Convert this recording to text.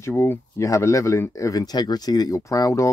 You have a level of integrity that you're proud of.